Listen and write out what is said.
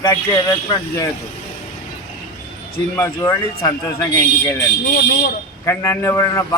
వచ్చి హెరాస్మెంట్ చేయొద్దు. సినిమా చూడండి, సంతోషంగా ఇంటికి వెళ్ళండి. కానీ నన్ను ఎవరైనా.